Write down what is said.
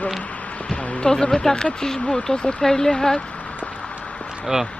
تۆزە بە تاقەتیش بوو، تۆزە تای لێ هات.